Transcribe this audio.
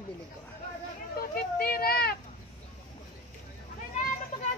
Bili ko. 250 rap! Akin na, ano ba?